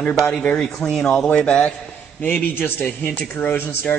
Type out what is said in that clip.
Underbody very clean all the way back. Maybe just a hint of corrosion starting.